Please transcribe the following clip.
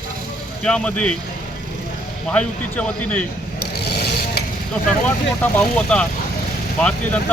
त्यामध्ये महायुतीच्या वतीने जो सर्वात मोठा भाऊ होता भारतीय जनता.